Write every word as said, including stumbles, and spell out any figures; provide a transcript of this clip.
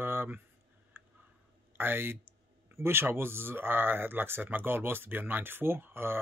Um, I wish I was, uh, like I said, my goal was to be on ninety-four. Uh,